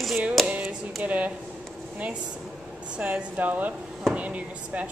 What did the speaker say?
Do is you get a nice sized dollop on the end of your spatula.